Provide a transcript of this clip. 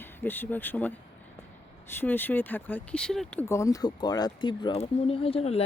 বেশিরভাগ সময় শুয়ে শুয়ে থাকা হয়। কিসের একটা গন্ধ কড়া তীব্র, আমার মনে হয় যেন।